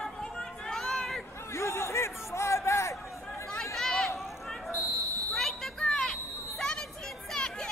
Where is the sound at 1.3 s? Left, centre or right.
Left.